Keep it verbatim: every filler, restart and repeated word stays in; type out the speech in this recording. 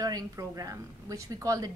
Program, which we call the.